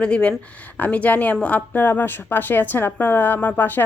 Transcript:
দিবেন। আমি জানি আপনারা আমার পাশে আছেন, আপনারা আমার পাশে।